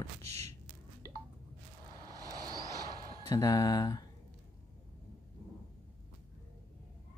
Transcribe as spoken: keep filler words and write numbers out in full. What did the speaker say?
Tada!